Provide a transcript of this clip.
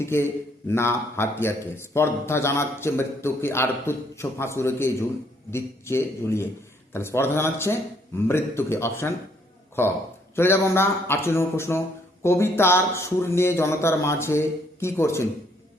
না হাতিয়ারকে? স্পর্ধা জানাচ্ছে মৃত্যুকে আর তুচ্ছ ফাঁসুরকে ঝুল দিচ্ছে ঝুলিয়ে। তাহলে স্পর্ধা জানাচ্ছে মৃত্যুকে, অপশান খ। চলে যাবো আমরা 48 নম্বর প্রশ্ন। কবিতার সুর নিয়ে জনতার মাঝে কি করছেন?